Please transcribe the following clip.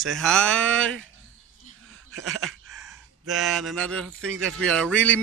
Say hi. Then another thing that we are really